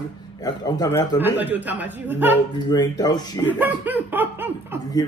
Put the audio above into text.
I'm talking after me. I thought you were talking about you. No, you ain't thought shit. You get.